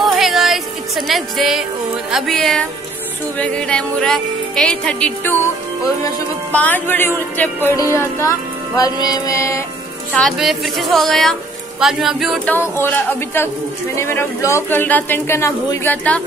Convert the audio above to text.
Hey guys, it's next day और अभी है सुबह के टाइम हो रहा है 8:32 और मैं सुबह 5 बजे उठते पड़ गया था। बाद में मैं 7 बजे फिर से सो गया। बाद में अभी उठा हूँ और अभी तक मैंने मेरा ब्लॉग कल रात एंड करना भूल गया था।